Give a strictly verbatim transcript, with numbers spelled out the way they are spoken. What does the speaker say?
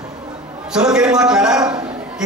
Solo queremos aclarar.